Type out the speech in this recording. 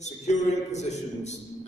Securing positions.